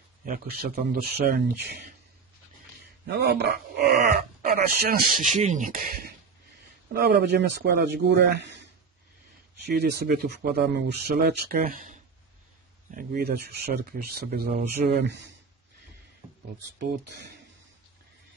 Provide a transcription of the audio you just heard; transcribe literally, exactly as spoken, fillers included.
Jakoś trzeba tam doszczelnić. No dobra, teraz cięższy silnik. No dobra, będziemy składać górę. Czyli sobie tu wkładamy uszczeleczkę. Jak widać, uszczelkę już sobie założyłem pod spód.